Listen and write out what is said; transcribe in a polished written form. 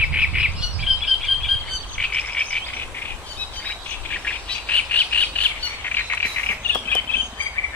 (no speech)